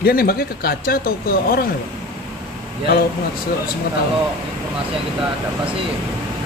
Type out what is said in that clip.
Dia nembaknya ke kaca atau ke orang ya, Pak? Ya, kalau informasi yang kita dapat sih.